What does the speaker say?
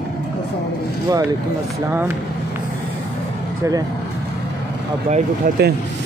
वालेकुम अस्सलाम। चलें अब बाइक उठाते हैं।